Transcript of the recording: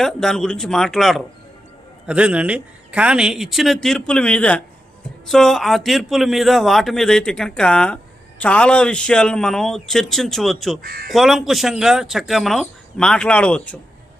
దాని గురించి మాట్లాడరు, అదేందండి. కానీ ఇచ్చిన తీర్పుల మీద, సో ఆ తీర్పుల మీద వాటి మీద అయితే కనుక చాలా విషయాలను మనం చర్చించవచ్చు, కూలంకుషంగా చక్కగా మనం మాట్లాడవచ్చు.